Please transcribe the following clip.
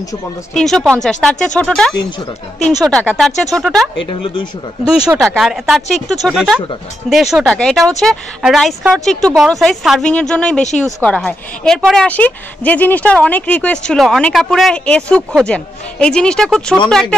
350। তার চেয়ে ছোটটা 300 টাকা। 300 টাকা। তার চেয়ে ছোটটা এটা হলো 200 টাকা। 200 টাকা। আর তার চেয়ে একটু ছোটটা 150 টাকা। এটা হচ্ছে রাইস খাওয়ার চেয়ে একটু বড় সাইজ, সার্ভিং এর জন্যই বেশি ইউজ করা হয়। এরপরে আসি যে জিনিসটার অনেক রিকোয়েস্ট ছিল, অনেক আপুরা এসুক খোঁজেন। এই জিনিসটা খুব ছোট্ট একটা।